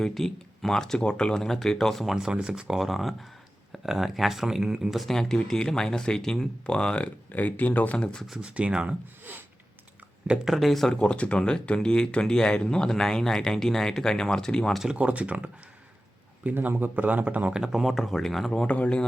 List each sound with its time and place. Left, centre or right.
0.0 s speech: centre
2.0 s speech: centre
5.0 s speech: centre
7.3 s speech: left
7.9 s speech: centre
8.4 s speech: right
10.2 s speech: centre
10.5 s speech: centre
10.9 s speech: left
14.9 s speech: right
16.6 s a man's voice: right
17.5 s speech: centre
17.8 s speech: centre
18.7 s speech: left